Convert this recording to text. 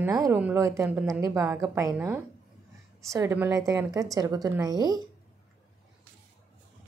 రూమ్లో అయితే ఉంటుందండి బాగా పైన. సో ఇడుములు అయితే కనుక జరుగుతున్నాయి.